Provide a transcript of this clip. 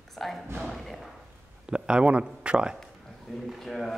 Because I have no idea. I want to try. I think.